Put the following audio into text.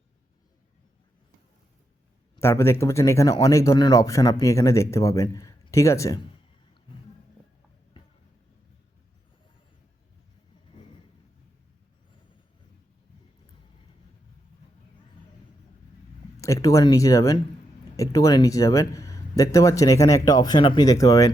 তারপরে দেখতে পাচ্ছেন এখানে অনেক ধরনের অপশান আপনি এখানে দেখতে পাবেন, ঠিক আছে। একটুখানি নিচে যাবেন, একটুখানি নিচে যাবেন, দেখতে পাচ্ছেন এখানে একটা অপশান আপনি দেখতে পাবেন।